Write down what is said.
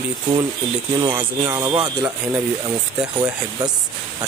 بيكون الاتنين معزولين على بعض، لا هنا بيبقى مفتاح واحد بس.